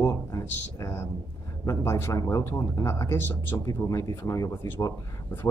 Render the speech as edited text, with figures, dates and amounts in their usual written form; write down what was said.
And it's written by Frank Wildhorn, and I guess some people might be familiar with his work with